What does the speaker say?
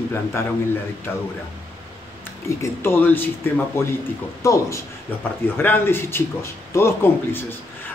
Implantaron en la dictadura. Y que todo el sistema político, todos los partidos grandes y chicos, todos cómplices.